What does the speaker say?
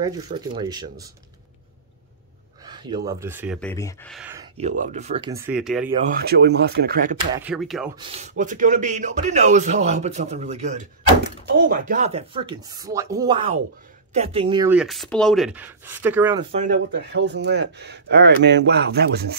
Congratulations. You'll love to see it, baby. You'll love to frickin' see it, Daddy-O. Joey Moss gonna crack a pack. Here we go. What's it gonna be? Nobody knows. Oh, I hope it's something really good. Oh my God, that frickin' slice. Wow. That thing nearly exploded. Stick around and find out what the hell's in that. All right, man. Wow, that was insane.